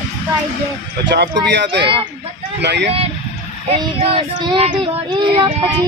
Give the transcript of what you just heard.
अच्छा, आपको भी याद है? सुनाइए। A B C D E F G।